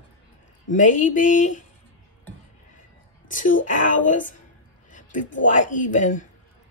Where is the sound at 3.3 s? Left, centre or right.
Left.